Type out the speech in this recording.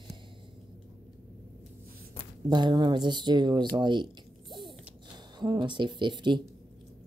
But I remember this dude was like, I want to say 50.